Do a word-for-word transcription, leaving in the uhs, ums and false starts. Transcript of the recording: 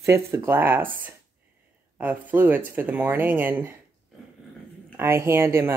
Fifth glass of fluids for the morning, and I hand him a